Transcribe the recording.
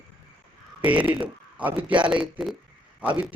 പേരിലും ആ വിദ്യാലയത്തിൽ ആ.